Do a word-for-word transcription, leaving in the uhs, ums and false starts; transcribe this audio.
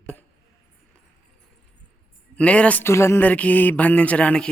నేరస్తులందరికీ బంధించడానికి.